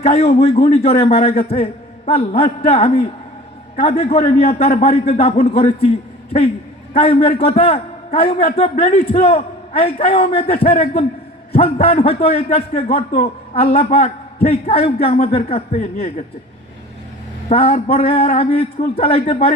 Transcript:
কায়ুম ওই ঘূর্ণিঝড়ে মারা গেছে, তার লাশটা আমি কাঁধে করে নিয়ে তার বাড়িতে দাফন করেছি। সেই কায়ুমের কথা, কায়ুম এত ব্রেনি ছিল, এই কায়ুম এদেশের একজন সন্তান হয়তো এই দেশকে গড়ত। আল্লাহ পাক সেই কায়ুমকে আমাদের কাছ থেকে নিয়ে গেছে। তারপরে আর আমি স্কুল চালাইতে পারি।